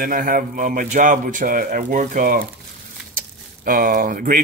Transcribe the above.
Then I have my job, which I work. Grave.